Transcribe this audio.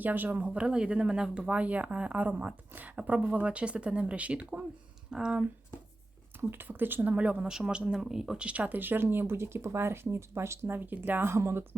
Я вже вам говорила, єдине, мене вбиває аромат. Пробувала чистити ним решітку. Тут фактично намальовано, що можна ним очищати жирні будь-які поверхні. Тут, бачите, навіть і для